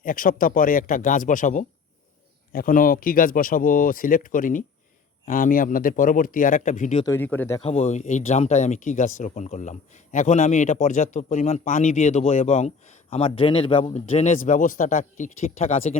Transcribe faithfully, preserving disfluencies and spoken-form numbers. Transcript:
এক সপ্তাহ পরে একটা গাছ বসাবো। এখনও কী গাছ বসাবো সিলেক্ট করিনি। আমি আপনাদের পরবর্তী আর একটা ভিডিও তৈরি করে দেখাবো এই ড্রামটায় আমি কী গাছ রোপণ করলাম। এখন আমি এটা পর্যাপ্ত পরিমাণ পানি দিয়ে দেবো এবং আমার ড্রেনের ড্রেনেজ ব্যবস্থাটা ঠিক ঠিকঠাক আছে।